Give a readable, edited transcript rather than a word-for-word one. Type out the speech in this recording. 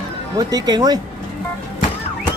มวยตีเก่งเว้ย